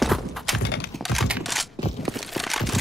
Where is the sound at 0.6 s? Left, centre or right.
Left.